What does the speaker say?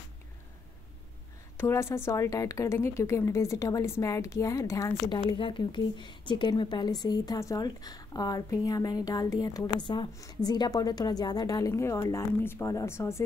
थोड़ा सा salt add कर देंगे क्योंकि हमने वेजिटेबल इसमें ऐड किया है, ध्यान से डालिएगा क्योंकि चिकन में पहले से ही था सॉल्ट। और फिर यहाँ मैंने डाल दिया थोड़ा सा ज़ीरा पाउडर, थोड़ा ज़्यादा डालेंगे, और लाल मिर्च पाउडर और सॉसेज।